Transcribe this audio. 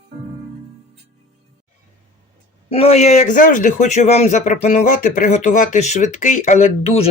Ну, а я, як завжди, хочу вам запропонувати приготувати швидкий, але дуже